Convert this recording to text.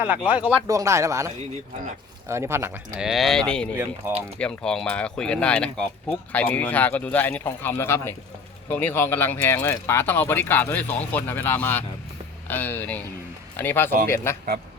หลักร้อยก็วัดดวงได้นะป๋านะ อันนี้พระหนัก เออนี่ผ้าหนักนะเอ้ยนี่นี่ เลี่ยมทอง เลี่ยมทองมาก็คุยกันได้นะ กรอบพุก ใครมีวิชาก็ดูได้อันนี้ทองคำนะครับนี่พวกนี้ทองกำลังแพงเลยป๋าต้องเอาบริการมาด้วยสองคนนะเวลามา ครับ เออนี่ อืม อันนี้พระสมเด็จนะ ครับ